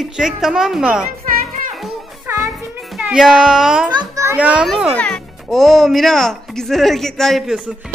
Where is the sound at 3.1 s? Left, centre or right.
Centre.